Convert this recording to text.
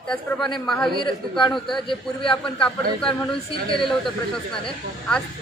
त्याचप्रमाणे महावीर दुकान होतं, जे पूर्वी आपण कापड दुकान म्हणून सील केलेलं होतं प्रशासनाने, आज.